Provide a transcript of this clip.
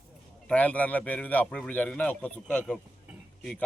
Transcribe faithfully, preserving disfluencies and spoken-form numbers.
Trial రన్ల పేరు మీద అప్పుడప్పుడు జరిగిన ఒక్క చుక్క ఈ.